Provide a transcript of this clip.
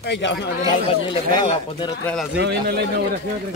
Ya van a albañiles para poner otra vez la cinta. No viene la inauguración.